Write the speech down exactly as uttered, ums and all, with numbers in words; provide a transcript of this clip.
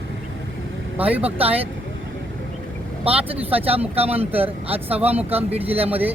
भावी भक्त आहेत. पाच दिवसाच्या मुक्कामानंतर आज सहावा मुक्काम बीड जिल्ह्यामध्ये.